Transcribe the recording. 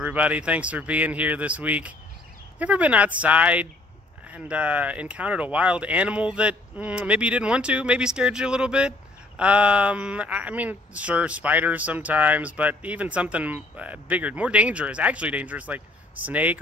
Everybody, thanks for being here this week. You ever been outside and encountered a wild animal that maybe you didn't want to, maybe scared you a little bit? I mean, sure, spiders sometimes, but even something bigger, more dangerous, actually dangerous, like snake.